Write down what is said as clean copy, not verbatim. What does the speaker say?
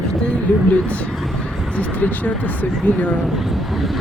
Завжди люблять зустрічатися біля.